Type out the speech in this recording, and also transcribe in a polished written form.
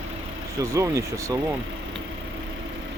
Що зовні, що салон.